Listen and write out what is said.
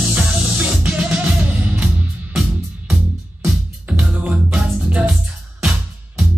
Another one bites the dust.